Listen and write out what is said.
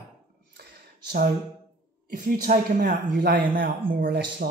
So if you take them out and you lay them out more or less